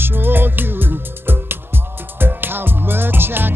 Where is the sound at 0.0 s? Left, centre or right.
Right.